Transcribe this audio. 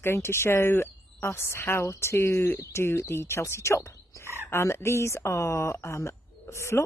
Going to show us how to do the Chelsea chop. These are phlox.